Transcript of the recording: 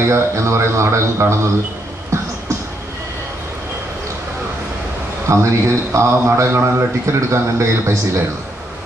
എന്ന് പറയുന്ന നാടകം കാണുന്നത്. അന്നെനിക്ക് ആ നാടകം കാണാനുള്ള ടിക്കറ്റ് എടുക്കാൻ എന്റെ കയ്യിൽ പൈസ ഇല്ലായിരുന്നു.